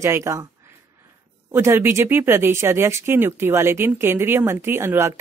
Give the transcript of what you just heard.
जाएगा। उधर बीजेपी प्रदेश अध्यक्ष की नियुक्ति वाले दिन केंद्रीय मंत्री अनुराग।